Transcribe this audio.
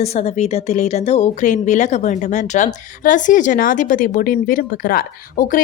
சதவீதத்திலிருந்து உக்ரைன் விலக வேண்டும் என்று ரஷ்ய ஜனாதிபதி புடின் விரும்புகிறார்.